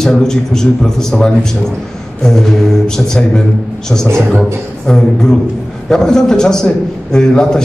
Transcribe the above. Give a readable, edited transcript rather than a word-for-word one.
Ludzi, którzy protestowali przed Sejmem 16 grudnia. Ja pamiętam te czasy, lata.